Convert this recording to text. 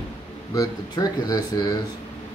But the trick of this is,